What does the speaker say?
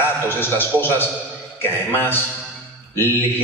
Estas cosas que además le